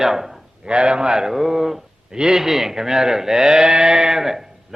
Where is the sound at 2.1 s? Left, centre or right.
Right.